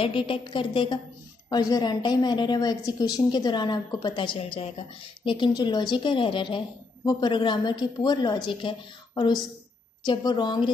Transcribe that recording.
Detect कर देगा और जो run time error है वो एग्जीक्यूशन के दौरान आपको पता चल जाएगा। लेकिन जो लॉजिकल एरर है वो प्रोग्रामर की पुअर लॉजिक है और उस जब वो रॉन्ग।